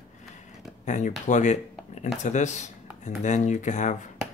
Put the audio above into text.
And you plug it into this, and then you can have